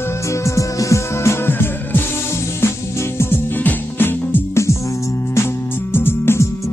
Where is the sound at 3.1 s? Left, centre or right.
Left.